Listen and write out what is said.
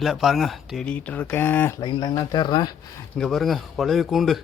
இல்லை பாருங்கள், தேடிக்கிட்டு இருக்கேன், லைன் லைனாக தேடுறேன். இங்கே பாருங்கள், குளவி கூண்டு.